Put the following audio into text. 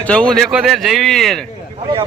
1471 Jayveer.